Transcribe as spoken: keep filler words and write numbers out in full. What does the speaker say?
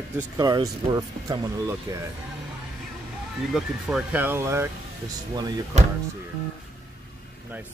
This car is worth coming to look at. If you're looking for a Cadillac, this is one of your cars here. Nice.